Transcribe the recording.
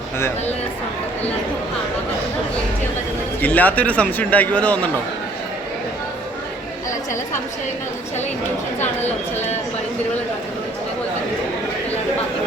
അതെ. നല്ല രസമുണ്ട്. എല്ലാവർക്കും കാണാൻ പറ്റുന്ന, റിലേറ്റ് ചെയ്യാൻ പറ്റുന്ന ഒരു ഇല്ലാത്തൊരു സംശയം ഉണ്ടാക്കിയ പോലെ തോന്നുന്നുണ്ടോ? അല്ല, ചില സംശയങ്ങൾ, ചില ഇൻട്യൂഷൻസ് ആണല്ലോ ചില വഴിത്തിരിവുകൾ ഉണ്ടാക്കുന്നത്. അതേപോലെ തന്നെ എല്ലാവരും ബാക്കി.